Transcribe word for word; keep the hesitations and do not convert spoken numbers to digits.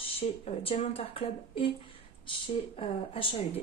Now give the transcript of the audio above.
Chez euh, Diamond Art Club et chez euh, H A E D.